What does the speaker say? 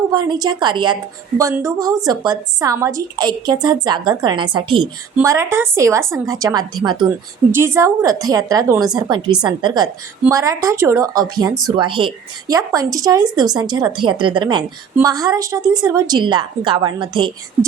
उभारणीच्या कार्यात बंधुभाव जपत सामाजिक ऐक्याचा जागर करण्यासाठी मराठा सेवा संघाच्या माध्यमातून जिजाऊ रथयात्रा 2025 अंतर्गत मराठा जोडो अभियान सुरू आहे. या 45 दिवसांच्या रथयात्रेदरम्यान महाराष्ट्रातील सर्व जिल्हा गावांमध्ये.